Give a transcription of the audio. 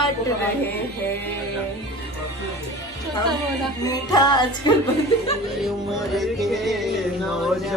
रहे हैं। मीठा आजकल बंद। उम्र के।